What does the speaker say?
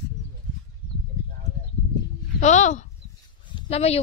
ໂອ້ ລາວມາຢູ່